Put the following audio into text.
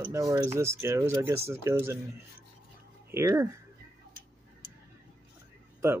Don't know where this goes. I guess this goes in here. But